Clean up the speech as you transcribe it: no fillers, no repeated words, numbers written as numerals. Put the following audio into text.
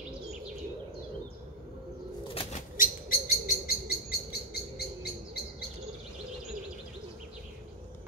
(no speech)